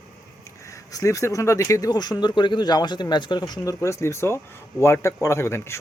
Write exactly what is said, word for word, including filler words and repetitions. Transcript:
স্লিভসের পোর্শনটা দেখিয়ে দিব খুব সুন্দর করে, কিন্তু জামার সাথে ম্যাচ করে খুব সুন্দর করে স্লিভসও ওয়ার্কটা করা থাকবে। দেখেন কি।